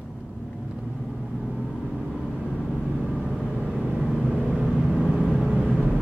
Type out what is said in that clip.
(no speech)